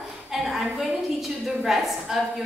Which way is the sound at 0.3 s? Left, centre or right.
Centre.